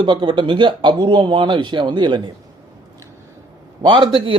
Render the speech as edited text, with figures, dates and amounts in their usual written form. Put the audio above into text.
எதிர்பார்க்கப்பட்ட மிக அபூர்வமான விஷயம் வந்து இளநீர். வாரத்துக்கு